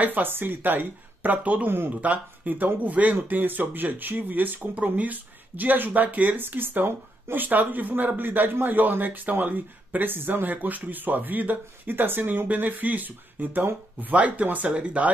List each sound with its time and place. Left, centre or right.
0.0 s speech: right